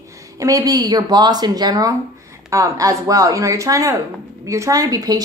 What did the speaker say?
It may be your boss in general as well. You know, you're trying to be patient.